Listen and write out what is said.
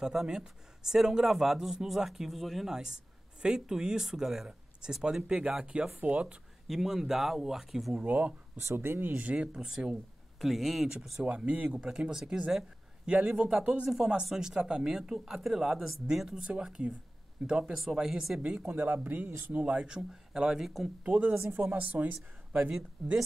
Tratamento serão gravados nos arquivos originais. Feito isso, galera, vocês podem pegar aqui a foto e mandar o arquivo RAW, o seu DNG para o seu cliente, para o seu amigo, para quem você quiser. E ali vão estar todas as informações de tratamento atreladas dentro do seu arquivo. Então a pessoa vai receber e quando ela abrir isso no Lightroom, ela vai vir com todas as informações, vai vir